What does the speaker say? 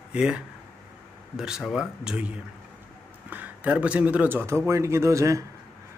એ દર્શાવવા જોઈએ. ત્યાર પછી મિત્રો, ચોથો પોઈન્ટ કીધો છે.